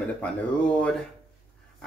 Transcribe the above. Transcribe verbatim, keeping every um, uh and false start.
Up on the road.